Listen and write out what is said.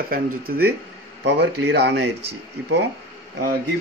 Fan சுற்றுது, power clear on ஆயிடுச்சு. இப்போது.